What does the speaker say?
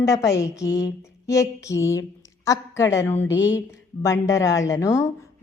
కొండపైకి ఎక్కి అక్కడ నుండి బండరాళ్లను.